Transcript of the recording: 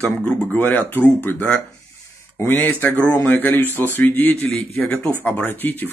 там, грубо говоря, трупы, да. У меня есть огромное количество свидетелей, я готов обратить